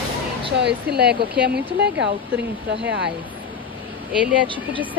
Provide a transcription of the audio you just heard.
Gente, ó, esse Lego aqui é muito legal, R$ 30. Ele é tipo de